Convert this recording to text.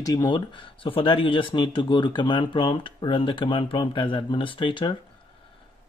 Mode. So for that you just need to go to command prompt, run the command prompt as administrator.